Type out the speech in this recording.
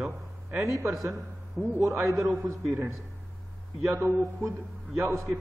Any person who or either of his parents, या तो वो खुद या उसके।